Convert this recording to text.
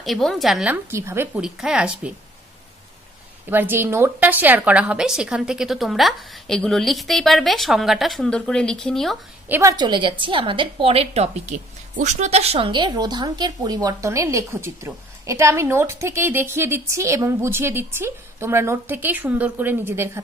এবং জানলাম কিভাবে পরীক্ষায় আসবে। এবার যেই নোটটা শেয়ার করা হবে সেখান থেকে তো তোমরা এগুলো লিখতেই পারবে, সংজ্ঞাটা সুন্দর করে লিখে নিও। এবার চলে যাচ্ছি আমাদের পরের টপিকে, উষ্ণতার সঙ্গে রোধাঙ্কের পরিবর্তনের লেখচিত্র। এটা আমি নোট থেকেই দেখিয়ে দিচ্ছি এবং বুঝিয়ে দিচ্ছি, তোমরা নোট থেকেই সুন্দর করে নিজেদের খাতায়।